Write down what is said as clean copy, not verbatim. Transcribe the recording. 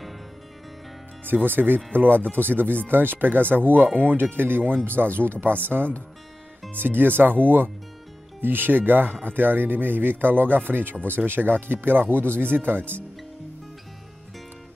Se você vem pelo lado da torcida visitante, pegar essa rua onde aquele ônibus azul está passando, seguir essa rua e chegar até a Arena MRV, que está logo à frente. Você vai chegar aqui pela Rua dos Visitantes.